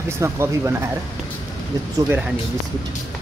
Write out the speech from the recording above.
यसमा कफी बनाएर यो चोपेर खाने हो बिस्कुट।